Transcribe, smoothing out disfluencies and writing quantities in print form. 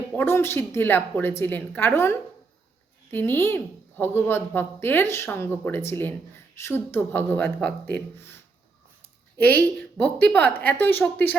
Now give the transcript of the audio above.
পরম সিদ্ধি লাভ করেছিলেন, কারণ তিনি ভগবত ভক্তের সঙ্গ করেছিলেন, শুদ্ধ ভগবত ভক্তের। এই ভক্তিপথ এতই শক্তিশালী।